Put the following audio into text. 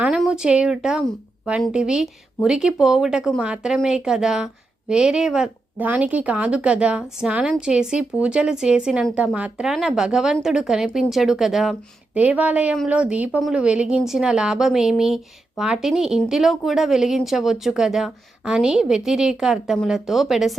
స్నానము చేయుట వంటివి మురికి పోవుటకు మాత్రమే కదా, వేరే దానికి కాదు కదా. స్నానం చేసి పూజలు చేసినంత మాత్రాన భగవంతుడు కనిపించడు కదా. దేవాలయంలో దీపములు వెలిగించిన లాభమేమి? వాటిని ఇంటిలో కూడా వెలిగించవచ్చు కదా అని వ్యతిరేకార్థములతో.